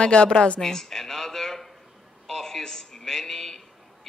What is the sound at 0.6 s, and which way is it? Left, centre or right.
A man's voice, centre.